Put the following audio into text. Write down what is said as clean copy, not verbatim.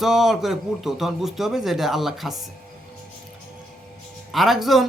চড় করে পুড়তো, তখন বুঝতে হবে যে এটা আল্লাহ খাচ্ছে। আর একজন।